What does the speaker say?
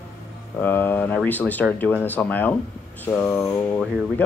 And I recently started doing this on my own, so here we go.